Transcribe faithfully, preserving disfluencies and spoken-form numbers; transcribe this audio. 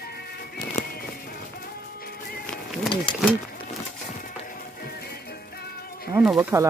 This is cute. I don't know what color.